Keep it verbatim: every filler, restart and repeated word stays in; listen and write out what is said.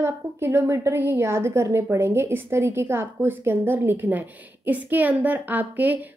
आपको किलोमीटर ये याद करने पड़ेंगे, इस तरीके का आपको इसके अंदर लिखना है। इसके अंदर आपके।